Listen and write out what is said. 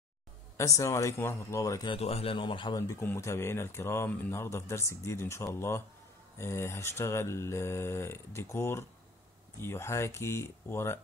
السلام عليكم ورحمة الله وبركاته، أهلا ومرحبا بكم متابعينا الكرام. النهاردة في درس جديد إن شاء الله هشتغل ديكور يحاكي ورق.